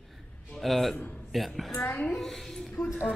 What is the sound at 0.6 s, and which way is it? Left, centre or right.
A man's voice, centre.